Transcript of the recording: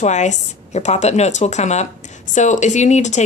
Twice, your pop-up notes will come up. So if you need to take